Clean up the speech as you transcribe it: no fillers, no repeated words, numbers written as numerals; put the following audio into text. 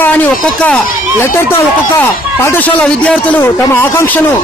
అని ఒక్కొక్క లెటర్తో ఒక్కొక్క పాఠశాల విద్యార్థులు తమ ఆకాంక్షను.